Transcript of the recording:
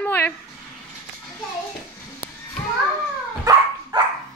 More. Okay.